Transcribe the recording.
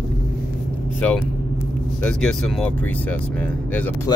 So let's get some more precepts, man. There's a